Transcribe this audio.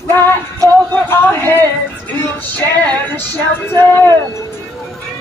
Right over our heads, we'll share the shelter.